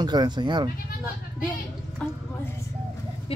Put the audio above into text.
Nunca le enseñaron. No. Bien. Ay, pues.